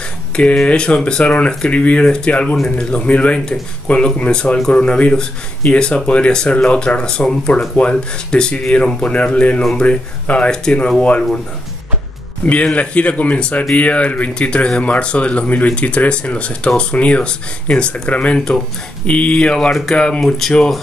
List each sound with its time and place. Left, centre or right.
0.7 s speech: centre
12.4 s speech: left